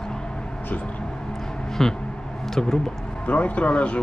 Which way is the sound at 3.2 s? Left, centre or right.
Left.